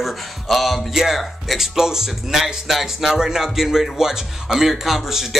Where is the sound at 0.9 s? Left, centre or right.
Centre.